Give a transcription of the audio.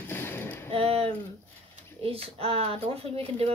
I don't think we can do